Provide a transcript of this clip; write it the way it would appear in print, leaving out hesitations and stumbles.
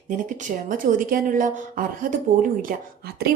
നിനക്ക് ക്ഷമ ചോദിക്കാനുള്ള അർഹത പോലും ഇല്ല. അത്രയും.